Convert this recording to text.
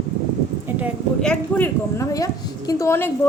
এটা এক ভরির কম না ভাইয়া, কিন্তু অনেক বড়।